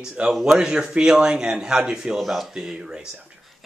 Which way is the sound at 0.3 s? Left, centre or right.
Centre.